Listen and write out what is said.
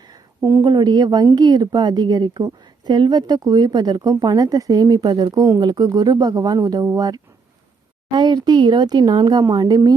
உங்களுடைய வங்கி இருப்பை அதிகரிக்கும். செல்வத்தை குவிப்பதற்கும் பணத்தை சேமிப்பதற்கும் உங்களுக்கு குரு பகவான் உதவுவார். 2024ஆம் ஆண்டு.